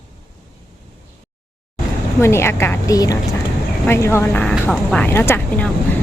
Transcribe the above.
มื้อนี้อากาศดีเนาะจ้ะไปรอลาของไหวเนาะจ้ะพี่น้อง